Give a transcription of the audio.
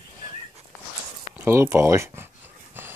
Hello, Polly.